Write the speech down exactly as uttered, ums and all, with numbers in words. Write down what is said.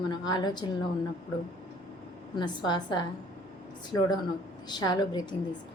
మనం ఆలోచనలో ఉన్నప్పుడు మన శ్వాస స్లో డౌన్ అవుతుంది. షాలో బ్రీతింగ్ తీసుకో.